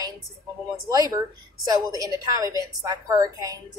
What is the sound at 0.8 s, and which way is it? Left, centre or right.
A woman's voice, centre.